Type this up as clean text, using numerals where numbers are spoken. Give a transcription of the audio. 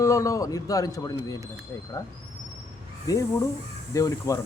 నిర్ధారించబడినది ఏంటంటే ఇక్కడ దేవుడు, దేవుని కుమారుడు.